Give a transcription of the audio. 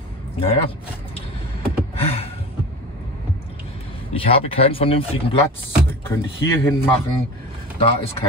Naja. Ich habe keinen vernünftigen Platz. Könnte ich hier hin machen. Da ist kein